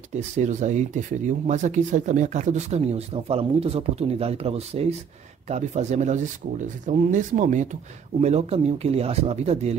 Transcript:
Terceiros aí interferiu, mas aqui sai também a carta dos caminhos. Então fala muitas oportunidades para vocês, cabe fazer melhores escolhas. Então nesse momento, o melhor caminho que ele acha na vida dele.